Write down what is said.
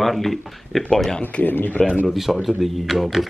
E poi anche mi prendo di solito degli yogurt.